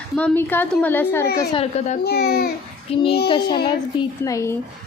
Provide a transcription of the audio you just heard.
मग मी का तुम्हाला सारखं सारखं दाखवू की मी कशालाच भीत नाही?